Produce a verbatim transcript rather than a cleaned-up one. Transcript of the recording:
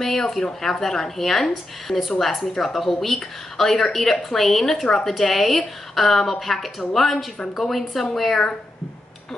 Mayo if you don't have that on hand. And this will last me throughout the whole week. I'll either eat it plain throughout the day, um, I'll pack it to lunch if I'm going somewhere,